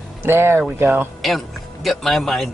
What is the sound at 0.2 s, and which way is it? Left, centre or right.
Speech, right.